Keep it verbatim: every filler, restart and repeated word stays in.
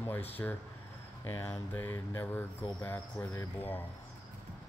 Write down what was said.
Moisture, and they never go back where they belong.